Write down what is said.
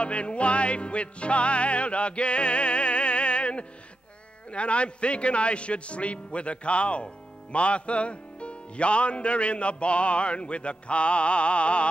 Loving wife with child again. And I'm thinking I should sleep with a cow. Martha, yonder in the barn with the cow.